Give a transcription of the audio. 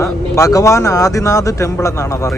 ഭഗവാൻ ആദിനാഥ് ടെമ്പിൾ എന്നാണ് അത്.